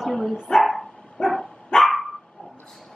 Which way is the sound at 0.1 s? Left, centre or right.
Centre.